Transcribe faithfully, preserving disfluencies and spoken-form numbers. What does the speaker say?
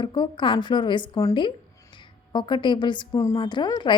వరకు కార్న్ఫ్లోర్ వేసుకోండి. ఒక టేబుల్ స్పూన్ మాత్రం రైస్.